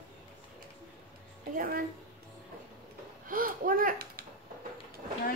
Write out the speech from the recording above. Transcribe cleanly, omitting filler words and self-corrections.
I can't run. What are...